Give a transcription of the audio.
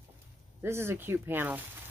This is a cute panel.